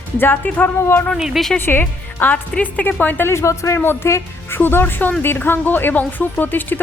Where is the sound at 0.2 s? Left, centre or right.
Left.